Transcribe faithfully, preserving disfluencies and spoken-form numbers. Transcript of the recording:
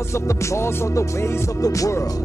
Of the flaws are the ways of the world.